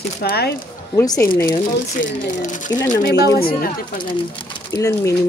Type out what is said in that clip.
65. Wholesale na yun? Wholesale na yan. Ilan ang May bawas minimum? yun ate pag ano. Ilan minimum?